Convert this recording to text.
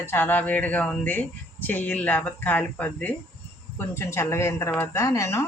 చాలా వేడిగా ఉంది, చెయ్యిలు లేకపోతే కాలిపోద్ది. కొంచెం చల్లగా అయిన తర్వాత నేను.